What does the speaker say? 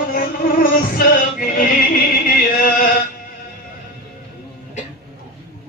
سويا.